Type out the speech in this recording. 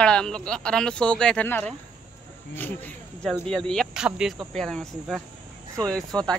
हम लोग और हम लोग सो गए थे ना रे। जल्दी जल्दी एक थप दी इसको पैर में सीधा सोता।